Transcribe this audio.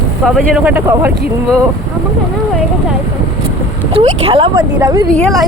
কবে যেন একটা কভার কিনবো। আমার কেনা হয়ে গেছে আইফোন। তুই খেলা বাদি, আমি রিয়েল।